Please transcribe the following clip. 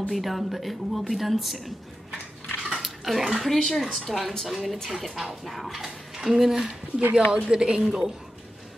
Be done, but it will be done soon. Okay, I'm pretty sure it's done, so I'm gonna take it out now. I'm gonna give y'all a good angle.